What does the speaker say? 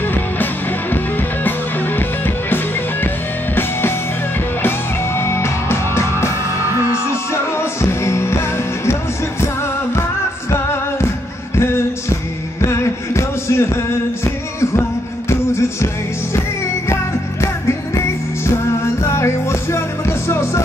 你是小心肝，有时怕麻烦，很亲爱，有时很喜欢，独自吹心肝，任凭你下来。我需要你们的手。